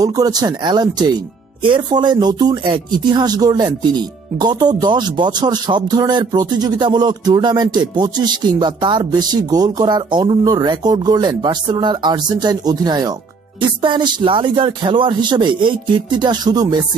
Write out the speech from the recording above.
গোল করেছেন Alan ten. এর ফলে নতুন এক ইতিহাস গড়লেন তিনি। গত 10 বছর সব ধরনের প্রতিযোগিতামূলক টুর্নামেন্টে 25 কিংবা তার বেশি গোল করার অনন্য রেকর্ড গড়লেন বার্সেলোনার আর্জেন্টাইন অধিনায়ক। স্প্যানিশ লা লিগার খেলোয়াড় হিসেবে এই কীর্তিটা শুধু মেসি।